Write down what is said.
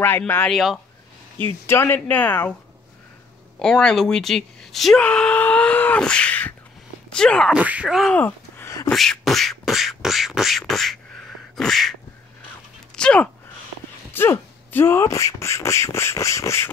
Right, Mario. You done it now. Alright, Luigi. Jump! Jump! Jump! Jump! Jump!